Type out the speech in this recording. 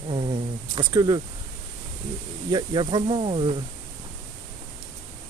Parce que il y a vraiment.